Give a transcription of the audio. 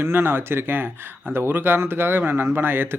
இன்னும் நான் வச்சுருக்கேன். அந்த ஒரு காரணத்துக்காக இவனை நண்பனாக.